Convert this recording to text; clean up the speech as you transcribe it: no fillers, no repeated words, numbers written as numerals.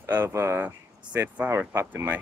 of said flowers popped in my